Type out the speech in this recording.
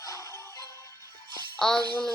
Ağzını.